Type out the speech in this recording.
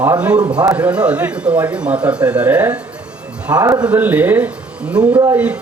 600 ಭಾಷೆಗಳನ್ನು ಅಧಿಕೃತವಾಗಿ ಮಾತಾಡ್ತಾ ಇದ್ದಾರೆ. ಭಾರತದಲ್ಲಿ 120.